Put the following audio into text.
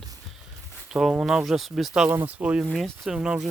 То вона вже собі стала на своє місце, вона вже.